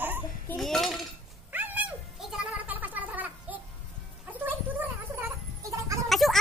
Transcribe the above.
ये।